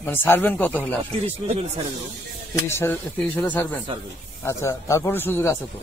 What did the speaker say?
মানে ছাড়বেন কত হলে? 30 মিনিট হলে ছেড়ে দেবো। 30 হলে ছাড়বেন? আচ্ছা, তারপরে সুযোগ আছে তো?